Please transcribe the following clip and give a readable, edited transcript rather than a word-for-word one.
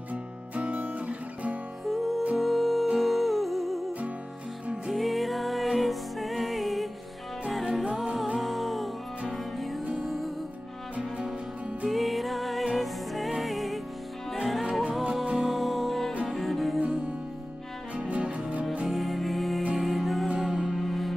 Ooh, did I say that I love you? Did I say that I want you? Leave it all.